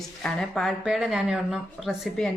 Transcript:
ആണ്. പാൽപ്പേട ഞാൻ ഒരെണ്ണം റെസിപ്പി.